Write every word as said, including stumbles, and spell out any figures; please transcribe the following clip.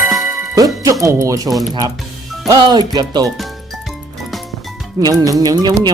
ปึ๊บจุกโอ้โหชนครับ เอ้ยเกือบตก เงี้ยวเงี้ยวเงี้ยวเงี้ยวเงี้ยว